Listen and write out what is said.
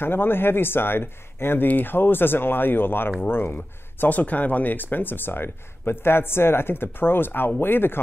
Kind of on the heavy side, and the hose doesn't allow you a lot of room. It's also kind of on the expensive side. But that said, I think the pros outweigh the